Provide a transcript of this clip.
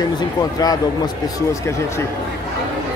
Temos encontrado algumas pessoas que a gente